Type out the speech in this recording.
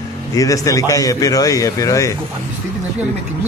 Είδες τελικά η επιρροή, η επιρροή. Την κοπανιστή την έπιανε με τη μία.